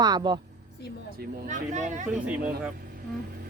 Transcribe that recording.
ว่าบ่ 4 โมง 4 โมง 4 โมงครึ่ง4 โมงครับ